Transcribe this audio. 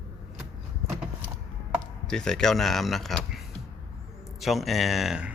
ที่ใส่แก้วน้ำนะครับ ช่องแอร์